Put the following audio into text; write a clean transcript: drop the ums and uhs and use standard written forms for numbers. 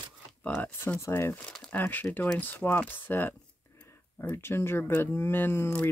But since I've actually doing swap set or gingerbread men.